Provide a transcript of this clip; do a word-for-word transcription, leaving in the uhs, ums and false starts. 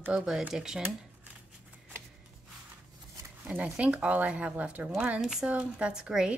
Boba addiction. And I think all I have left are one, so that's great.